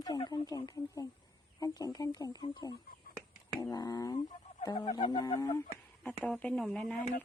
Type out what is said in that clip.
เก่งคนเก่งคนเก่งคนเก่งคนเก่งคนเก่ง ไอ้หวานโตแล้วนะ อาโตเป็นหนุ่มแล้วนะนี่。